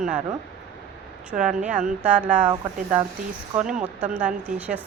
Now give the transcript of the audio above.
చూడండి, అంతా అలా ఒకటి దాన్ని తీసుకొని మొత్తం దాన్ని తీసేస్తున్నారు.